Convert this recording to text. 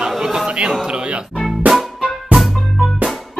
Vad kostar en tröja?